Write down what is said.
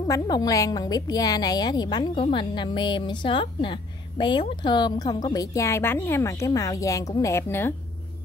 Bánh bông lan bằng bếp ga này thì bánh của mình là mềm xốp nè, béo thơm, không có bị chai bánh ha, mà cái màu vàng cũng đẹp nữa.